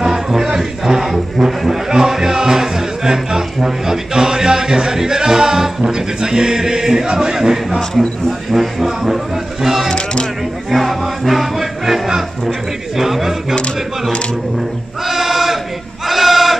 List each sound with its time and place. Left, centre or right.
0.0 s a man's voice: centre
8.3 s speech: centre
10.7 s music: centre
12.9 s a sound: centre
15.0 s choir: centre
16.1 s a sound: centre